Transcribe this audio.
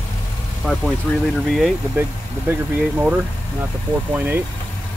5.3 liter V8, the bigger V8 motor, not the 4.8.